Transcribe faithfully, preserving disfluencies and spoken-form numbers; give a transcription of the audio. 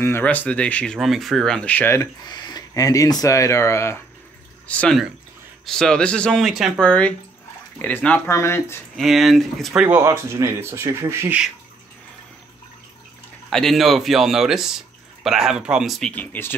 And the rest of the day she's roaming free around the shed and inside our uh, sunroom. So this is only temporary. It is not permanent, and it's pretty well oxygenated. So she, she, she, I didn't know if y'all notice, but I have a problem speaking. It's just